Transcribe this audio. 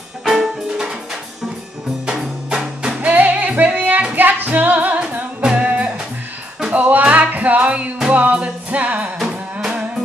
Hey, baby, I got your number. Oh, I call you all the time.